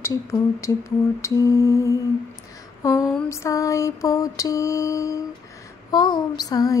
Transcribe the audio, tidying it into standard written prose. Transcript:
போற்றி போற்றி. ஓம் சாய் போற்றி, ஓம் சாய்.